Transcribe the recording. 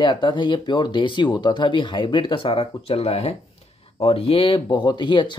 आता था ये प्योर देसी होता था, अभी हाइब्रिड का सारा कुछ चल रहा है। और ये बहुत ही अच्छा।